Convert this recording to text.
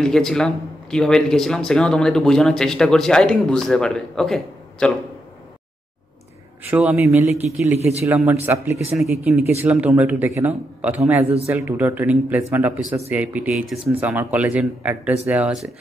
লিখেছিলাম, কীভাবে লিখেছিলাম সেখানেও তোমাদের একটু বোঝানোর চেষ্টা করছি, I think বুঝতে পারবে। ওকে, চলো। সো আমি মেলে কী কী লিখেছিলাম বা অ্যাপ্লিকেশনে কী কী লিখেছিলাম তোমরা একটু দেখে নাও। প্রথমে as usual to the training placement officer CIPT HS means আমার কলেজের অ্যাড্রেস দেওয়া আছে।